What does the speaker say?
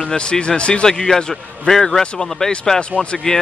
This season, it seems like you guys are very aggressive on the base pass once again.